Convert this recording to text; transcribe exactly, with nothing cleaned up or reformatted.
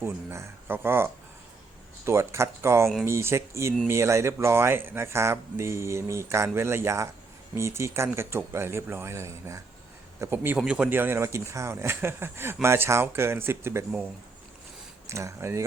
ปุ่นนะเขาก็ ตรวจคัดกรองมีเช็คอิน มีอะไรเรียบร้อยนะครับ ดีมีการเว้นระยะ มีที่กั้นกระจกอะไรเรียบร้อยเลยนะ แต่ผมมีผมอยู่คนเดียวเนี่ยมากินข้าวเนี่ย มาเช้าเกิน สิบ สิบเอ็ดโมง นะอันนี้